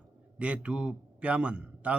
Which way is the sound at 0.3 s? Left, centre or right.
Right.